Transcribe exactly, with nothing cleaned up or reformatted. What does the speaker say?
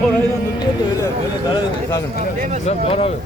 Orayı da tutuyor da öyle. Öyle zarar sakın. Var abi.